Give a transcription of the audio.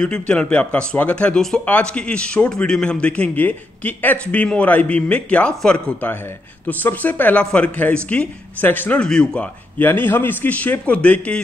YouTube channel पे आपका स्वागत है। दोस्तों आज की इस शॉर्ट वीडियो में हम देखेंगे कि एच बीम और आई बीम में क्या फर्क होता है। तो सबसे पहला फर्क है इसकी सेक्शनल व्यू का, यानी हम इसकी शेप को देख के ही।